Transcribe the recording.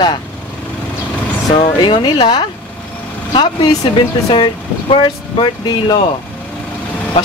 So, ingon nila, "Happy 71st birthday, Lo.